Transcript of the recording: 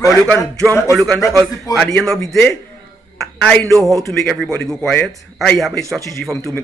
All you can jump, all you can do. At the end of the day, I know how to make everybody go quiet. I have my strategy from to make.